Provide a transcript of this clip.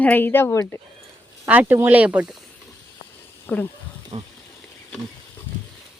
இதை போட்டு ஆட்டு மூளையை போட்டு கொடுங்க.